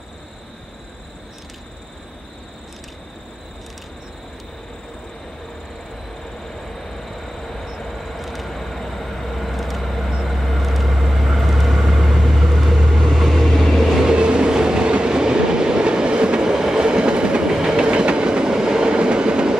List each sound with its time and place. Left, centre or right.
6.5 s train: centre
8.1 s vehicle: centre
14.0 s train: right
16.4 s train: right
17.5 s train: centre
17.7 s train: right